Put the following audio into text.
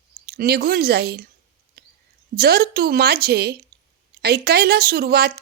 निघून जाईल. जर तू माझे ऐकायला सुरुवात.